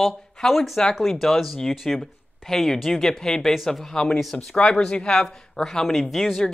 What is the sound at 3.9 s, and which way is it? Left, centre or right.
Speech, centre.